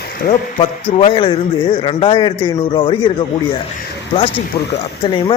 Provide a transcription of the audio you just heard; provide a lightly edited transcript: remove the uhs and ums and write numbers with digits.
அதாவது 10 ரூபாயில இருந்து 2500 ரூபா வரைக்கும் இருக்கக்கூடிய பிளாஸ்டிக் பொருட்கள் அத்தனையுமே.